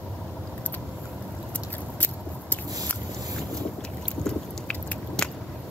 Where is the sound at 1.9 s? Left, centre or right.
Left.